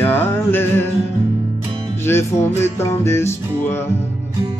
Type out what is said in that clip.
En l'air, j'ai fondé tant d'espoir.